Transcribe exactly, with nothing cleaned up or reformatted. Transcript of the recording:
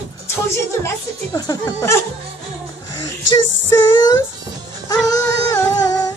정신 좀 났어 진짜. 주세요. 아.